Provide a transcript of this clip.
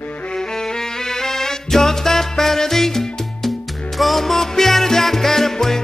Yo te perdí como pierde aquel buen.